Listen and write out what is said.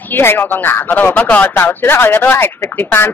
黐喺我個牙嗰度。不過就算啦，我而家都係直接翻。